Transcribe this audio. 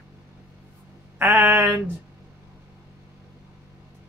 And